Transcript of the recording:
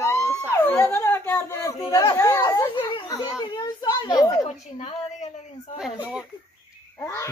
Ya no le va a quedar de vestido. De un solo. Cochinada, dígale de un solo.